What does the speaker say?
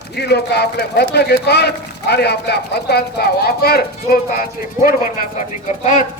ही लोक आपले मत घेतात आणि आपल्या मतांचा वापर स्वतःचे पोट भरण्यासाठी करतात.